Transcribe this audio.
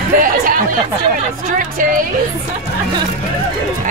The Italians doing a striptease.